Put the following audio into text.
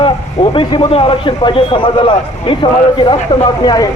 OBC मधून आरक्षण पाहिजे समाजाला, ही समाजाची रास्त मागणी आहे.